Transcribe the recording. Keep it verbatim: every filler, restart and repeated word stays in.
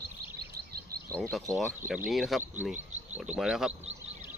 สองตะขอแบบนี้นะครับ นี่ปลดออกมาแล้วครับ